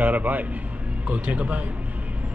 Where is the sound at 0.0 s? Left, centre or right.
Right.